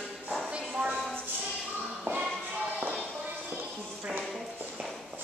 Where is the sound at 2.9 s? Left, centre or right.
Centre.